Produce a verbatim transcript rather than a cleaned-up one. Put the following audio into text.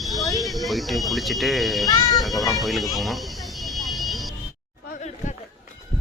போயிட்டு குளிச்சுட்டு அதுக்கப்புறம் கோயிலுக்கு போகணும்.